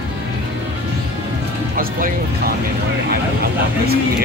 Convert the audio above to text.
I was playing with Conman. I love this.